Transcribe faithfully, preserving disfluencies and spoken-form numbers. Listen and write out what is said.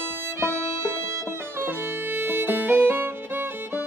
(no speech)